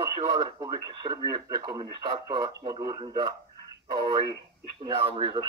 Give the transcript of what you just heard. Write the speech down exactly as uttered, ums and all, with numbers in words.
Vlada Republike Srbije preko ministarstva smo dužni da ovaj, ispunjavamo i izvršavamo.